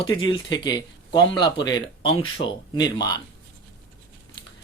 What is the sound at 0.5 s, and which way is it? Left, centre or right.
Speech, centre.